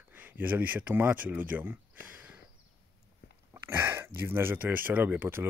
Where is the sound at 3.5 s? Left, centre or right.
Right.